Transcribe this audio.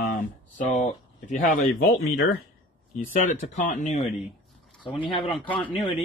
So if you have a voltmeter, you set it to continuity. So when you have it on continuity,